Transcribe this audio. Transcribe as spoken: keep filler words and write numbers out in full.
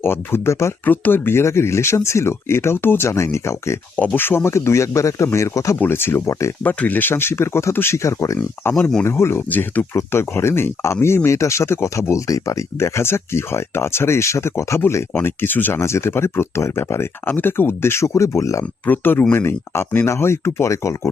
অদ্ভুত ব্যাপার, প্রত্যয়ের বিয়ের আগে রিলেশন ছিল, এটাও তো ও জানায়নি কাউকে। অবশ্য আমাকে দুই একবার একটা মেয়ের কথা বলেছিল বটে, বাট রিলেশনশিপের কথা তো স্বীকার করেনি। আমার মনে হলো যেহেতু প্রত্যয় ঘরে নেই, আমি এই মেয়েটার সাথে কথা বলতেই পারি, দেখা যাক কি হয়। তাছাড়া এর সাথে কথা বলে অনেক কিছু জানা যেতে পারে প্রত্যয়ের ব্যাপারে। আমি তাকে উদ্দেশ্য করে বললাম, প্রত্যয় রুমে নেই, আপনি না হয় একটু পরে কল করুন।